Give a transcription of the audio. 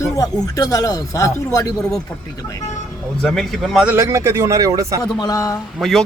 उलट झालं, सासूरवाडी बरोबर पट्टीच्या बाहेर. अहो, जमेल की, पण माझं लग्न कधी होणार एवढं सांग. तुम्हाला. मग योग.